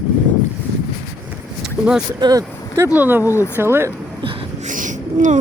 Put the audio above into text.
У нас тепло на вулиці, але ну,